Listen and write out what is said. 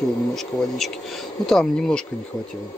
Немножко водички. Ну там немножко не хватило.